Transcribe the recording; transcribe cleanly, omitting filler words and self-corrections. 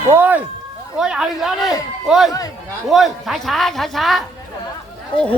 โอ้ยโอ้ยเอาอีกแล้วนี่โอ้ยโอ้ยช้าช้าช้าช้า โอ้โห